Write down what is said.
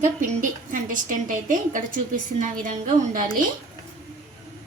పిండి కంటెస్టెంట్ అయితే ఇక్కడ చూపిస్తున్న విధంగా ఉండాలి.